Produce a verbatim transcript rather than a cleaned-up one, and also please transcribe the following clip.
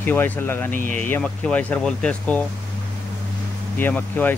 मक्खी वाइसर लगानी है, ये मक्खी वाइसर बोलते हैं इसको, ये मक्खी वाइसर।